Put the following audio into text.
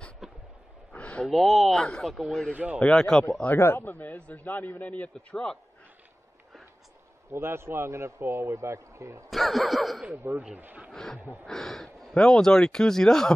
A long fucking way to go. I got a couple. I got. The problem is there's not even any at the truck. Well, that's why I'm going to have to go all the way back to camp. I got a virgin. That one's already koozied up.